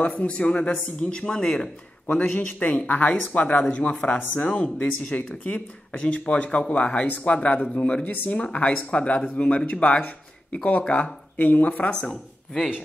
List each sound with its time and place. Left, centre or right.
0.0 s speech: left
2.3 s speech: left